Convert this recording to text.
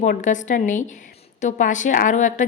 বটগাছটা নেই। তো পাশে আরও একটা।